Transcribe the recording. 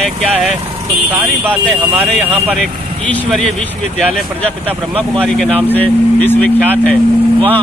क्या है, तो सारी बातें हमारे यहाँ पर एक ईश्वरीय विश्वविद्यालय प्रजापिता ब्रह्मा कुमारी के नाम से विश्वविख्यात है, वहाँ।